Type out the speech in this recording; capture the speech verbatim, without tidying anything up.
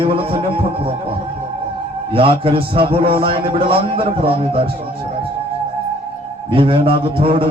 దీవెనలతో నింపు ప్రభా. ఈ ఆఖరి సభలో నాయన బిడ్డలందరూ ప్రభు దర్శించారు. నీవే నాకు తోడు.